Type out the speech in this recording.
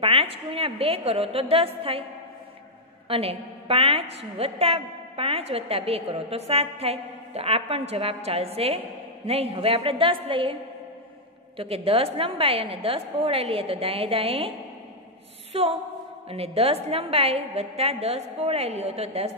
5 ગુણ્યા 2 કરો તો 10 થાય અને 5 વત્તા 5 વત્તા 2 કરો તો 7 થાય. તો આ પણ જવાબ ચાલશે નહીં. હવે આપણે 10 લઈએ, તો કે 10 લંબાઈ અને 10 પહોળાઈ લઈએ તો દાયે દાયે 100, અને 10 લંબાઈ વત્તા 10 પહોળાઈ લ્યો તો 10.